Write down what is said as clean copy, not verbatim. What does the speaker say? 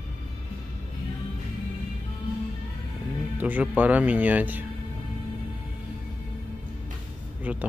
Вот уже пора менять. Уже там.